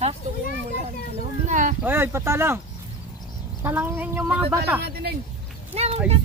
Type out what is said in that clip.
Huwag na. Oy, oy, patalang. Talangin yung mga bata. Ay.